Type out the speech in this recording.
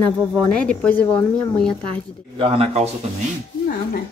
Na vovó, né? Depois eu vou lá na minha mãe à tarde. Garra na calça também? Não, né?